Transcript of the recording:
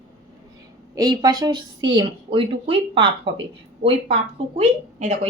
এই পাশেও সেম ওইটুকুই পাপ হবে, ওই পাপটুকুই এই দেখো।